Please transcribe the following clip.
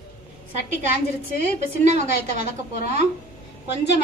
சட்டி காஞ்சிருச்சு. இப்போ சின்ன வெங்காயத்தை வதக்க போகிறோம். கொஞ்சம்.